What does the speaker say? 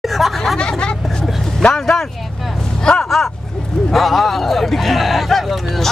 Dance, dance.